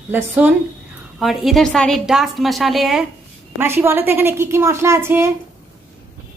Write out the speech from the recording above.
लहसुन और इधर सारे डस्ट मसाले हैं। মাসি, বলো তো এখানে কি কি মশলা আছে?